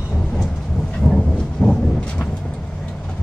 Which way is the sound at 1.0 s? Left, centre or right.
Centre.